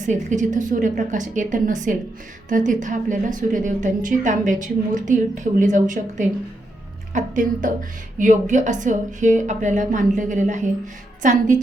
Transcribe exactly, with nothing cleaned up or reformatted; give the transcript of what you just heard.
असेल की जिथं सूर्यप्रकाश येत नसेल तर तिथं आपल्याला सूर्यदेवतांची तांब्याची मूर्ती ठेवली जाऊ शकते. अत्यंत योग्य असं हे आपल्याला मानलं गेलेलं आहे. चांदीची.